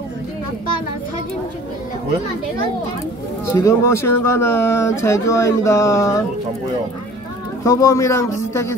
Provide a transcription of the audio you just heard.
아빠 나 사진 찍을래. 엄마 내가 지금 보시는 거는 재규어입니다. 안 보여. 표범이랑 비슷하게.